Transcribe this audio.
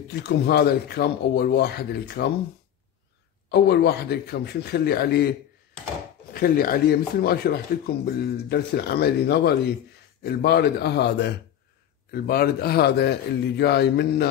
قلت لكم هذا الكم، أول واحد الكم، أول واحد الكم شو نخلي عليه؟ نخلي عليه مثل ما شرحت لكم بالدرس العملي نظري، البارد هذا، البارد هذا اللي جاي منه.